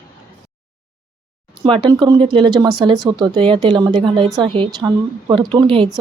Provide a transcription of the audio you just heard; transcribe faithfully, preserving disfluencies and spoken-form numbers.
वाटण करून घेतलेलं जे मसालेच होतं ते या तेलामध्ये घालायचं आहे. छान परतून घ्यायचं.